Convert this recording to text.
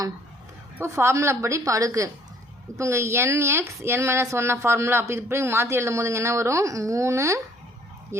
இப்போ ஃபார்முலா படி இப்போ அடுக்கு. இப்போ இங்கே nx n minus ஒன்னா ஃபார்முலா. அப்போ இது இப்படி மாற்றி எழுதும் போது இங்க என்ன வரும்? மூணு.